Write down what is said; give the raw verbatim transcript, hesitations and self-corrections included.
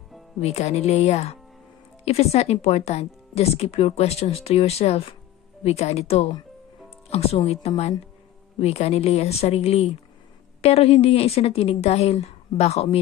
Wika ni Leia. If it's not important, just keep your questions to yourself. Wika nito. Ang sungit naman, wika ni Leia sa sarili. Pero hindi niya isinatinig dahil baka.